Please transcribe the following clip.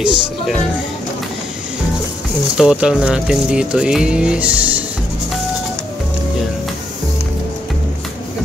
Ayan. Yung total natin dito is yan.